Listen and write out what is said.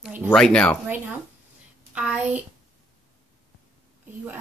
Right now. Right now. Right now. Are you